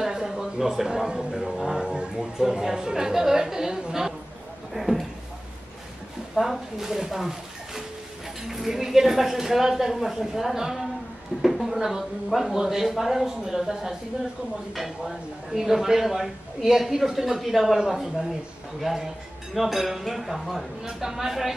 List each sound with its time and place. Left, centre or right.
0.0 s a man's voice: centre
1.8 s speech: centre
4.7 s speech: centre
6.3 s speech: centre
20.8 s speech: centre